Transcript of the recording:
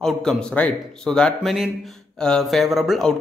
outcomes, right? So that many favorable outcomes.